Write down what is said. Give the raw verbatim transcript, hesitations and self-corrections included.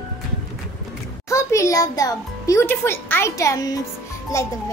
Hope you love the beautiful items like the